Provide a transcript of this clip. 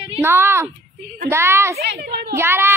9, 10, 11।